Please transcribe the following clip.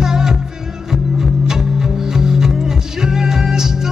Just.